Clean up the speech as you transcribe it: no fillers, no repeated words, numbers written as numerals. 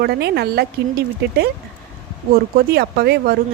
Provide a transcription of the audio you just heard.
உடனே நல்லா கிண்டி விட்டுட்டு ஒரு கொதி அப்போவே வருங்க.